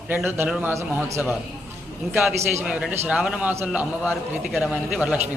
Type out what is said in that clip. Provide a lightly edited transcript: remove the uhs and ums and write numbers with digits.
రెండు ధనుర్మాస మహోత్సవాలు. ఇంకా విశేషం ఏమిటంటే శ్రావణ మాసంలో అమ్మవారి ప్రీతికరమైనది వరలక్ష్మి.